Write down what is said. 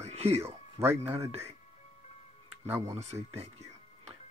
Healed right now today. And I want to say thank you.